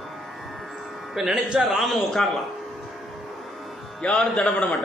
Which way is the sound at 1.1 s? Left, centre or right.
Centre.